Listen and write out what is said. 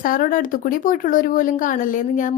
സാറോട് അടുത്തു കൂടി പോയിട്ടുള്ളവർ പോലും കാണില്ലേ എന്ന് ഞാൻ.